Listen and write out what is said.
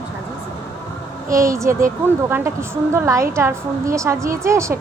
এই যে দেখুন দোকানটা কি সুন্দর লাইট আর ফুল দিয়ে সাজিয়েছে।